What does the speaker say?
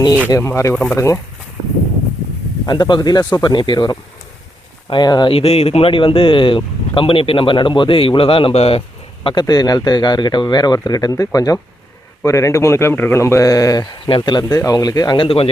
தண்ணி மாறி வரும் பாருங்க. அந்த பகுதியில் சூப்பர் நேப்பியர் வரும். இதுக்கு முன்னாடி வந்து கம்பு நேப்பியர் நம்ம நடும்போது இவ்வளோ தான். நம்ம பக்கத்து நிலத்துக்காரர்கிட்ட வேறு ஒருத்தர்கிட்ட இருந்து கொஞ்சம் ஒரு 2-3 கிலோமீட்டர் இருக்கும் நம்ம நிலத்துலேருந்து அவங்களுக்கு. அங்கேருந்து கொஞ்சம்.